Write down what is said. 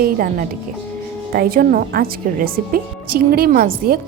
এই রান্নাটিকে। তাই জন্য আজকের রেসিপি চিংড়ি মাছ দিয়ে।